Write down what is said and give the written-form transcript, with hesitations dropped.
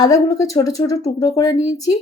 আদাগুলোকে ছোট ছোট টুকরো করে নিয়েছি।